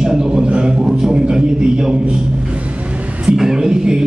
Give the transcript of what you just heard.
Luchando contra la corrupción en Cañete y Yauyos. Y como le dije,